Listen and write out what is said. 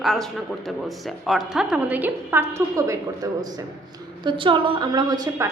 আলোচনা করতে বলছে, অর্থাৎ আমাদেরকে পার্থক্য বের করতে বলছে। তো চলো আমরা হচ্ছে।